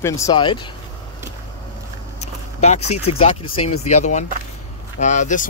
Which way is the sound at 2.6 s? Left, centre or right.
Left.